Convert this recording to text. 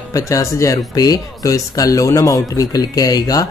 50,000 रुपए। तो इसका लोन अमाउंट निकल के आएगा।